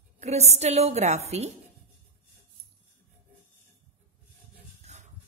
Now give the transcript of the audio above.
Crystallography.